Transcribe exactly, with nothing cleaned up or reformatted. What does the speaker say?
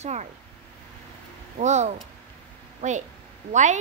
Sorry. Whoa. Wait, why?